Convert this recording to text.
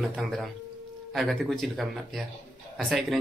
ᱟᱛᱟᱝ ᱫᱟᱨᱟᱢ᱾ ᱟᱨ ᱜᱟᱛᱮ ᱠᱚ, ᱪᱮᱫ ᱞᱮᱠᱟ ᱢᱮᱱᱟᱜ ᱯᱮᱭᱟ? ᱟᱥᱟᱭᱮᱫ ᱠᱟᱹᱱᱟᱹᱧ᱾